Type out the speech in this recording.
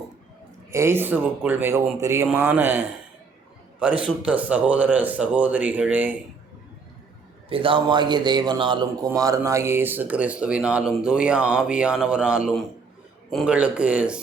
இயேசுவுக்குள் மிகவும் பிரியமான பரிசுத்த சகோதர சகோதரிகளே, பிதாவாகிய தேவனாலும் குமாரனாகிய இயேசு கிறிஸ்துவினாலும் தூய ஆவியானவராலும் உங்களுக்கு.